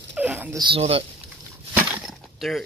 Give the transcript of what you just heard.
And this is all that dirt.